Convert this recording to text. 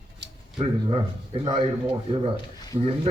புரியுதுங்களா? என்ன ஆயிருமோ ஏதா நீ எந்த.